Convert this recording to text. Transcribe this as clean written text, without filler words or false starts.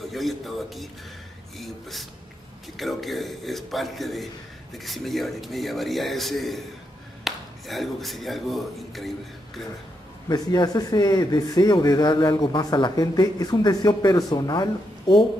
Yo he estado aquí y pues que creo que es parte de que sí me llevaría ese algo que sería algo increíble, créeme. Mesías, ese deseo de darle algo más a la gente, ¿es un deseo personal o